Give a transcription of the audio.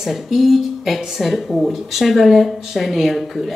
Egyszer így, egyszer úgy, se vele, se nélküle.